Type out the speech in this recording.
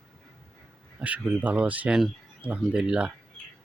আশা করি ভালো আছেন। আলহামদুলিল্লাহ।